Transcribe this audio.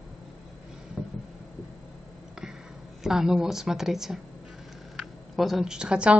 А, ну вот, смотрите. Вот он, хотя